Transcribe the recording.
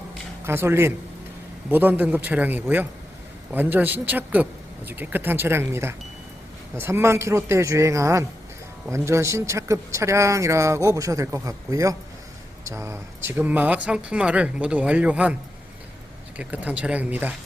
가솔린 모던 등급 차량이고요. 완전 신차급 아주 깨끗한 차량입니다. 3만 킬로대 주행한 완전 신차급 차량이라고 보셔도 될 것 같고요. 자, 지금 막 상품화를 모두 완료한 깨끗한 차량입니다.